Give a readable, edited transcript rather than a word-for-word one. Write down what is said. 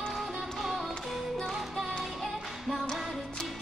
な冒険の台へ回る。